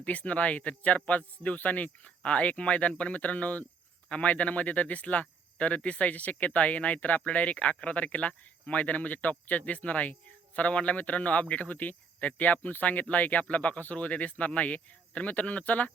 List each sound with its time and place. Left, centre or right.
0.0 s speech: left